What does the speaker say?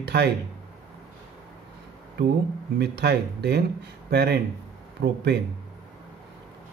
Methyl, 2 methyl, then parent propane.